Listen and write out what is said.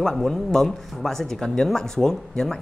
Các bạn muốn bấm, các bạn sẽ chỉ cần nhấn mạnh xuống, nhấn mạnh.